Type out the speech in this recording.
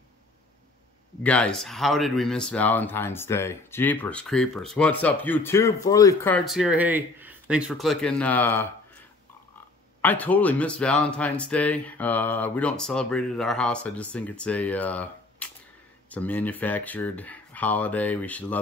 Guys, how did we miss Valentine's Day? Jeepers creepers. What's up, YouTube? Four Leaf Cards here. Hey, thanks for clicking. I totally missed Valentine's Day. We don't celebrate it at our house. I just think it's a manufactured holiday. We should love